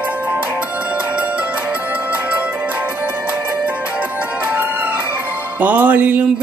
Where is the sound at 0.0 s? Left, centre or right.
Centre.